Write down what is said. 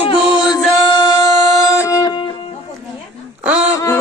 गुजर।